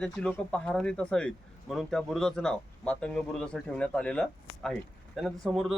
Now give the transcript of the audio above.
लोक पहारा देत असावीत म्हणून त्या बुरुजाचं नाव मातंग बुरुज असं ठेवण्यात आलेलं आहे. त्यानंतर समोर.